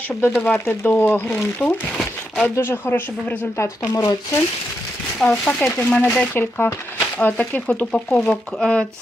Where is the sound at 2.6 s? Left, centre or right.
Left.